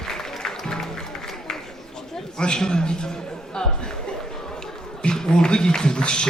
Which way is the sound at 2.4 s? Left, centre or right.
Left.